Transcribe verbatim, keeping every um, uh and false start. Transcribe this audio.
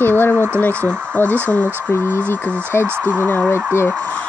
Okay, what about the next one? Oh, this one looks pretty easy because its head's sticking out right there.